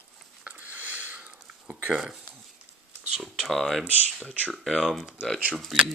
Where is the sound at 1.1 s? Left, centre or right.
Right.